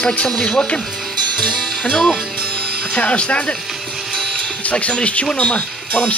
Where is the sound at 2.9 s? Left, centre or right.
Left.